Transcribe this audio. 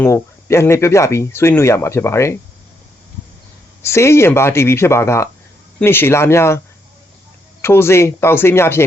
ကိုပြန်လည်ပြောပြပြီးဆွေးနွေးရမှာဖြစ်ပါတယ်။ဆေးယဉ်ပါး TB ဖြစ်ပါကနှစ်ရှည်လများထိုးဆေးသောက်ဆေးများဖြင့်။